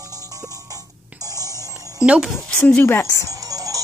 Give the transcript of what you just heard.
Nope, some Zubats.